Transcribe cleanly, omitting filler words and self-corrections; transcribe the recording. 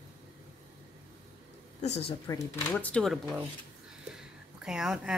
This is a pretty blue. Let's do it a blue. Okay, I'll add